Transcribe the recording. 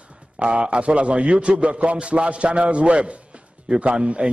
As well as on youtube.com/channelsweb. You can